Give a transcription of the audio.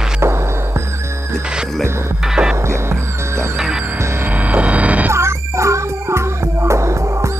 De la hemorragia amputada.